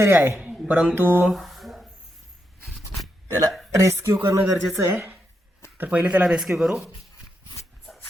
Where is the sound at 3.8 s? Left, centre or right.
Right.